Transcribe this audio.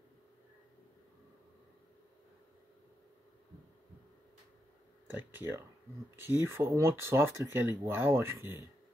Tá aqui, ó. Aqui foi um outro software que era igual, acho que.